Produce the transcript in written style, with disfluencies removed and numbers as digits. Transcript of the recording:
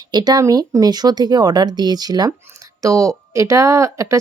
এটা আমি মেশো থেকে অর্ডার দিয়েছিলাম। তো এটা একটা।